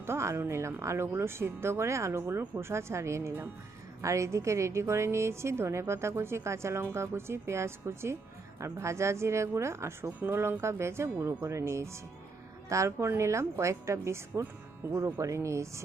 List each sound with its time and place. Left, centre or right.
0.0 s a woman's voice: right